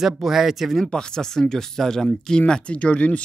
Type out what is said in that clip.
Sizə bu həyət evinin bağçasını göstərirəm. Qiyməti gördüyünüz